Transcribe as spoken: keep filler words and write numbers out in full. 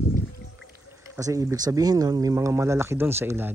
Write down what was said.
Kasi ibig sabihin nun, may mga malalaki doon sa ilalim.